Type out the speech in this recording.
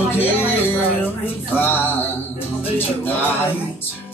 Care if I tonight.